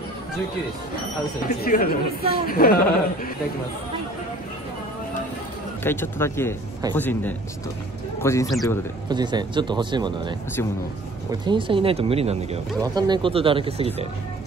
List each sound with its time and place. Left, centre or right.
1.5 s speech: left
5.9 s a man's voice: centre
9.1 s speech: centre
11.4 s speech: centre